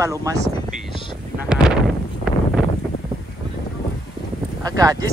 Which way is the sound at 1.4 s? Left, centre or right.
Centre.